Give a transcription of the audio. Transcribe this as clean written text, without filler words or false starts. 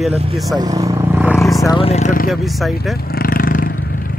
DLF की site 27 एकड़ की अभी साइट है।